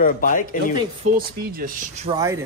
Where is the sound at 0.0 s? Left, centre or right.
Left.